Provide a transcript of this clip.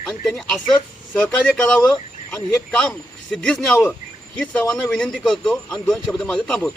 आणि त्यांनी असंच सहकार्य करावं आणि हे काम सिद्धीच न्यावं ही सर्वांना विनंती करतो आणि दोन शब्द माझे थांबवतो.